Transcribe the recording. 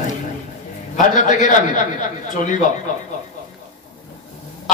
হযরতে গেরামি, চলিব।